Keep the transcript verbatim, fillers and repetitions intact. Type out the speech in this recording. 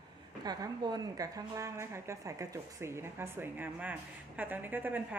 ค่ะข้างบนกับข้างล่างนะคะ จะใส่กระจกสีนะคะ สวยงามมาก ค่ะตรงนี้ก็จะเป็น